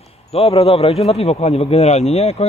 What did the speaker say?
Dobra, dobra, idziemy na piwo, kochani, bo generalnie, nie?